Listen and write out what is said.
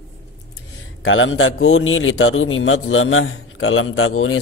Kalam takuni litarumi madlamah, kalam takuni.